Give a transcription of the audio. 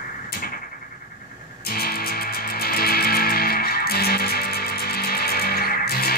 (no speech)